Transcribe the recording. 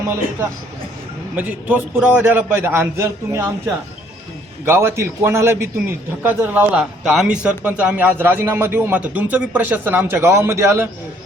आम्हाला याचा म्हणजे तोच पुरावा द्यायला पाहिजे. आणि जर तुम्ही आमच्या गावातील कोणाला बी तुम्ही धक्का जर लावला तर आम्ही सरपंच आम्ही आज राजीनामा देऊ. मात्र तुमचं बी प्रशासन आमच्या गावामध्ये आलं.